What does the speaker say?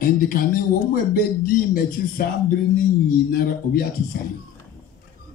Ɛnde kane wɔn a ebedii m'akyi saa bere no nyinara, obi ate saa.